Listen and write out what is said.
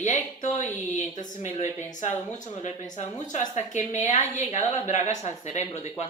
Proyecto y entonces me lo he pensado mucho, me lo he pensado mucho hasta que me ha llegado las bragas al cerebro de cuando.